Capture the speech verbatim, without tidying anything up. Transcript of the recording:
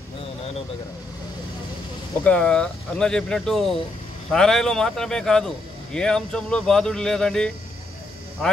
ఒక అన్న చెప్పినట్టు సారాయిలో మాత్రమే కాదు, ఏ అంశంలో బాధుడు లేదండి.